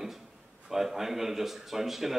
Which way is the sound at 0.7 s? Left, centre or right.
Centre.